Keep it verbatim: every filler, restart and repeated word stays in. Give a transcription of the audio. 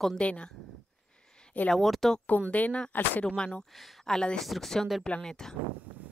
condena. El aborto condena al ser humano a la destrucción del planeta.